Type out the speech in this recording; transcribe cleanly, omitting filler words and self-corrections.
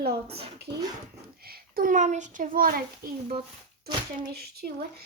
Klocki. Tu mam jeszcze worek ich, bo tu się mieściły.